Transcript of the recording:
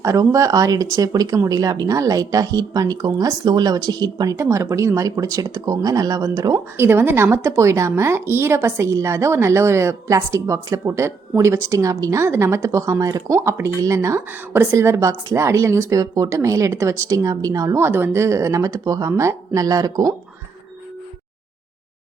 ரொம்ப ஆறிடுச்சு, பிடிக்க முடியல அப்படின்னா லைட்டாக ஹீட் பண்ணிக்கோங்க. ஸ்லோவில் வச்சு ஹீட் பண்ணிவிட்டு மறுபடியும் இந்த மாதிரி பிடிச்சி எடுத்துக்கோங்க, நல்லா வந்துடும். இதை வந்து நமத்து போயிடாமல் ஈரப்பசை இல்லாத ஒரு நல்ல ஒரு பிளாஸ்டிக் பாக்ஸில் போட்டு மூடி வச்சிட்டிங்க அப்படின்னா அது நமத்து போகாமல் இருக்கும். அப்படி இல்லைன்னா ஒரு சில்வர் பாக்ஸில் அடியில் நியூஸ் பேப்பர் போட்டு மேலே எடுத்து வச்சிட்டிங்க அப்படின்னாலும் அது வந்து நமத்து போகாமல் நல்லாயிருக்கும்.